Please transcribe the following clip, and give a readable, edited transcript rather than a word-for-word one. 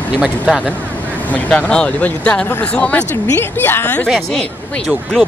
5 juta kan? 5 juta kan? Oh, 5 juta kan, pesu, Paman. Pes cenik tu ya. Kepes nih. Joglo.